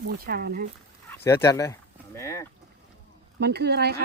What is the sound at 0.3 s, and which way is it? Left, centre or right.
Speech, right.